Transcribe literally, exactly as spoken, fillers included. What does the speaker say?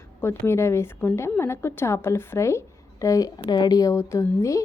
కొత్తిమీర వేసుకుంటే మనకు చేపల ఫ్రై రెడీ అవుతుంది.